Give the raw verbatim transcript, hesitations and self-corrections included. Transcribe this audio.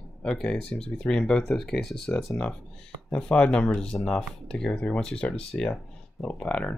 Okay, it seems to be three in both those cases, so that's enough. Now five numbers is enough to go through once you start to see a little pattern.